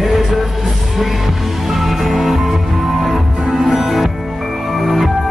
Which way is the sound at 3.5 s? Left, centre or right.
Centre.